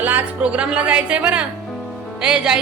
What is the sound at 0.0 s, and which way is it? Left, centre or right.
A woman's voice, right.